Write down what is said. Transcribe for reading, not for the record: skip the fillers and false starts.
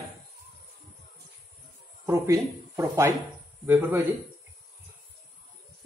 प्रपिन, प्रपाइन बेफोरबायदि।